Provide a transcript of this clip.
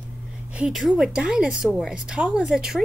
He drew a dinosaur as tall as a tree.